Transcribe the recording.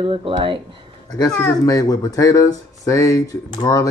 Look like. I guess this is made with potatoes, sage, garlic.